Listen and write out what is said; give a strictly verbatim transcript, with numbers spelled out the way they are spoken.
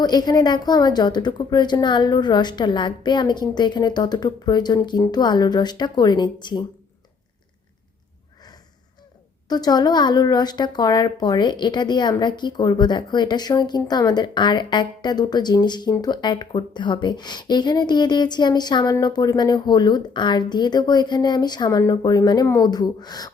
তো এখানে দেখো আমার যতটুকু প্রয়োজন আলুর রসটা লাগবে, আমি কিন্তু এখানে ততটুকু প্রয়োজন কিন্তু আলুর রসটা করে নিচ্ছি। তো চলো আলুর রসটা করার পরে এটা দিয়ে আমরা কি করব দেখো, এটার সঙ্গে কিন্তু আমাদের আর একটা দুটো জিনিস কিন্তু অ্যাড করতে হবে। এখানে দিয়ে দিয়েছি আমি সামান্য পরিমাণে হলুদ, আর দিয়ে দেবো এখানে আমি সামান্য পরিমাণে মধু।